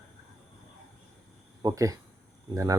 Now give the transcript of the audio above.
Okay, இந்த நல்ல.